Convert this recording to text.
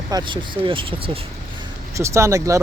Patrzcie, tu jeszcze coś. Przystanek dla